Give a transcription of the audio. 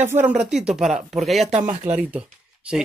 Afuera un ratito porque allá está más clarito. Sí.